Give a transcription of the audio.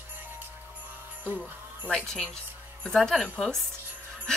Ooh, light change. Was that done in post?